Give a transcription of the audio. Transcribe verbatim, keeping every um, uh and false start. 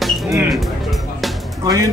Mm. Onion.